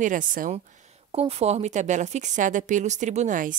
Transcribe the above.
Remuneração, conforme tabela fixada pelos tribunais.